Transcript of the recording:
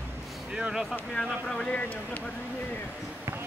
И уже со сменой направления, уже подлиннее.